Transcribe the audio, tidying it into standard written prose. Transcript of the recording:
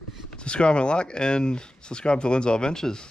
Subscribe and like, and subscribe to Lenzo Adventures.